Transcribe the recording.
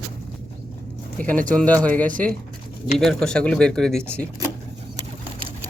এখানে চুন দেওয়া হয়ে গেছে, ডিমের খোসাগুলো বের করে দিচ্ছি।